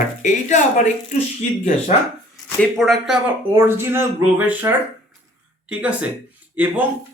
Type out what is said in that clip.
এইটা আবার একটু শীত ঘেঁষা, এই প্রোডাক্টটা আবার অরিজিনাল গ্রোভের শার্ট, ঠিক আছে, এবং